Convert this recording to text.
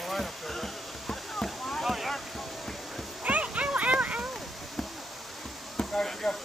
Ow, ow, ow, ow. Guys, we got.